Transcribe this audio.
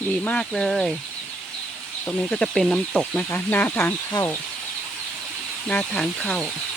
ดีมากเลย ตรงนี้ก็จะเป็นน้ำตกนะคะ หน้าทางเข้า หน้าทางเข้า